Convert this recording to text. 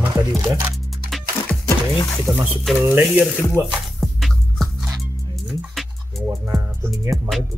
Tadi udah. Oke, kita masuk ke layer kedua. Nah, ini yang warna kuningnya kemarin.